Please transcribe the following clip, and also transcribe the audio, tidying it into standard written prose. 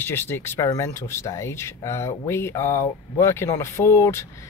Just the experimental stage. We are working on a Ford.